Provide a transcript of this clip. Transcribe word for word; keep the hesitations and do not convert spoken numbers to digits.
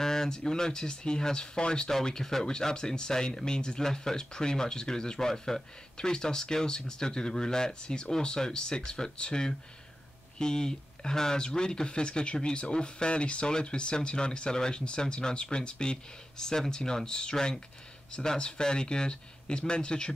And you'll notice he has five star weaker foot, which is absolutely insane. It means his left foot is pretty much as good as his right foot. Three star skills, so he can still do the roulettes. He's also six foot two. He has really good physical attributes, all fairly solid, with seventy-nine acceleration, seventy-nine sprint speed, seventy-nine strength. So that's fairly good. His mental attributes